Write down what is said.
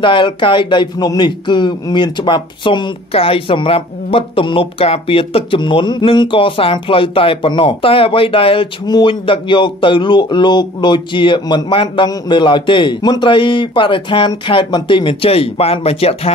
ដែលកាយដីភ្នំនេះគឺមានច្បាប់សុំកាយសម្រាប់បិទទំនប់ការពារទឹកជំនន់និងកសាងផ្លូវតែប៉ុណ្ណោះតែអ្វីដែលឈ្មួញដឹកយកទៅលក់លោកដូចជាមិនបានដឹងនៅឡើយទេ។ មន្ត្រីបរិស្ថានខេត្តបន្ទាយមានជ័យបានបញ្ជាក់ថា។